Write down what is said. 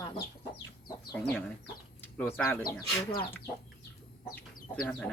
ของอหย่างนี้ โรซ่าหรืออหย่าง รู้ว่า ซื้อห้ามไหนนะ